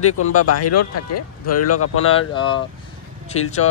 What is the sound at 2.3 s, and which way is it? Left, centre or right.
Speech, centre.